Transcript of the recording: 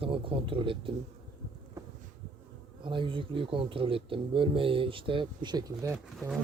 Kontrol ettim. Ana yüzüklüğü kontrol ettim. Bölmeyi işte bu şekilde devam.